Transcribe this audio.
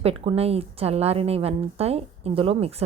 పెట్టుకున్న ఈ చల్లారిన ఇవంతా ఇందులో మిక్సర్.